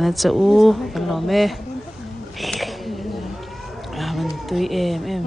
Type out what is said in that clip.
Che u kan lawm e. A van tui em em.